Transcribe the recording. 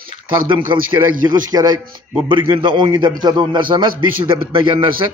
Taqdim qilish kerak, yig'ish kerak. Bu bir kunda, 10 kunda bitadigan narsa emas, 5 yilda bitmagan narsa.